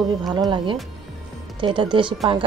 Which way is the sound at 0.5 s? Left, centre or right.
Right.